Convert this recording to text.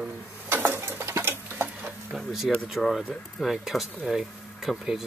That was the other dryer that a company